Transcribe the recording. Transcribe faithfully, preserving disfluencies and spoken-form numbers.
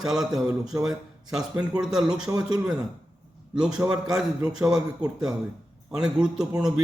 চালাতে হবে। লোকসভায় সাসপেন্ড করে তো আর লোকসভা চলবে না। লোকসভার কাজ লোকসভাকে করতে হবে। অনেক গুরুত্বপূর্ণ।